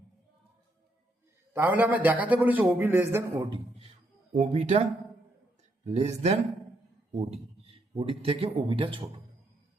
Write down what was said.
তাহলে আমরা দেখাতে বলেছি OB less than ওডি, ওবিটা less than ওডি, ওডির থেকে ওবিটা ছোট।